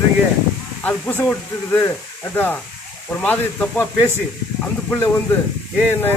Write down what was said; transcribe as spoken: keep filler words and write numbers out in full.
அது புருஷன் விட்டுட்டு இருக்குது அதான் ஒரு மாதிரி தப்பாக பேசி அந்த பிள்ளை வந்து ஏன் என்ன.